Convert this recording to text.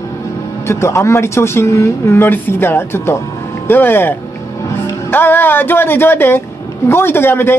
ちょっとあんまり調子に乗りすぎたら、ちょっと、やばい。ああ、ちょ待って、ちょ待って。5位とかやめて。